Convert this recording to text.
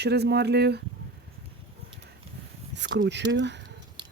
Через марлею. Скручую.